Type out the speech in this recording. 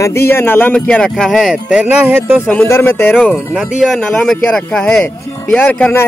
नदी या नाला में क्या रखा है? तैरना है तो समुद्र में तैरो, नदी या नाला में क्या रखा है? प्यार करना।